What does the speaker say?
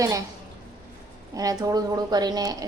ને એને થોડું થોડું કરીને.